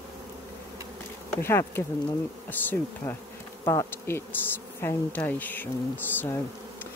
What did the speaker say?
We have given them a super, but it's foundation, so.